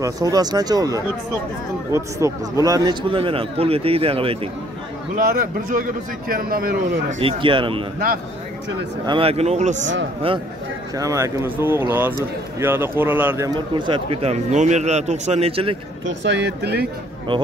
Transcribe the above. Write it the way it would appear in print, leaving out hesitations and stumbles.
Savdosi qancha bo'ldi? 39 qildi. 39. Bular necha puldan beramiz? Qo'lga tegadigan qilib ayting. Bulari bir joyga bo'lsa 2,5dan berib yuboraman. 2,5dan. Narx uchalasi. Amakini o'g'lisiz. Ha? Shu amakimizni o'g'li hozir bu yoqda qo'ralarni ham bor, ko'rsatib ketamiz. Nomerlar 90 nechilik? 97lik.